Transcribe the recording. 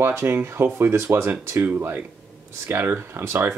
Watching. Hopefully this wasn't too like scattered. I'm sorry if